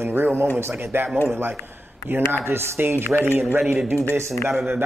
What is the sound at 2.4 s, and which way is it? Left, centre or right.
Speech, right.